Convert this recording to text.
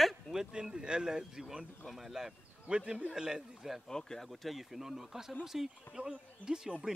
Wetin the LSD wan do for my life? Wetin be LSD sef? Okay, I go tell you if you no know. Because I know say this your brain.